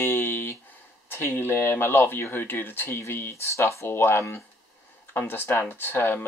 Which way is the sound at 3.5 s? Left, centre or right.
Left.